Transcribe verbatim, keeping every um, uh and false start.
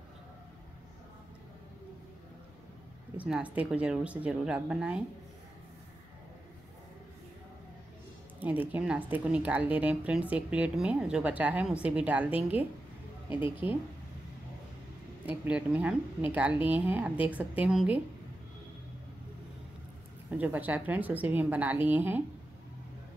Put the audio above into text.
इस नाश्ते को ज़रूर से ज़रूर आप बनाएं। ये देखिए हम नाश्ते को निकाल ले रहे हैं फ्रेंड्स एक प्लेट में, जो बचा है हम उसे भी डाल देंगे। ये देखिए एक प्लेट में हम निकाल लिए हैं, आप देख सकते होंगे। जो बचा है फ्रेंड्स उसे भी हम बना लिए हैं।